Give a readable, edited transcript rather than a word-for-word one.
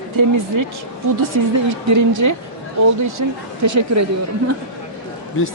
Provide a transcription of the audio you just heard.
Temizlik. Bu da sizde ilk birinci olduğu için teşekkür ediyorum. Biz.